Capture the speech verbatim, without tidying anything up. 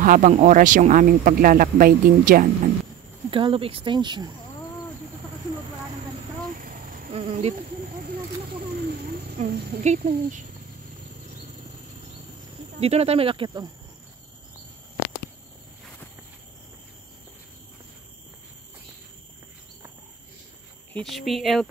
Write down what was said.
Habang oras yung aming paglalakbay din dyan. Gallop Extension. Oh, dito sa kasunod wala nang ganito. Mm, dito. Pwede natin makuhanan yan. Mm, gate na yun siya. Dito na tayo mag-akyat, oh. H P L.